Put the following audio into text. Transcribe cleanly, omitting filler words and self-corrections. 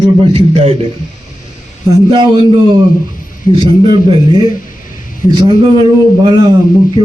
ಬಯಸಿದ್ದ ಇದೆ. ಅಂಥ ಒಂದು ಈ ಸಂದರ್ಭದಲ್ಲಿ ಈ ಸಂಘಗಳು ಭಾಳ ಮುಖ್ಯ.